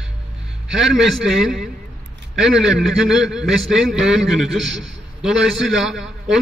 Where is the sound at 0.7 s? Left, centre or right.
Centre.